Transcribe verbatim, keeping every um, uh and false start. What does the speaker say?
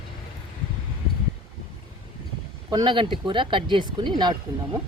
పొన్నగంటి కూర కట్ చేసుకుని నాటుకుందాము.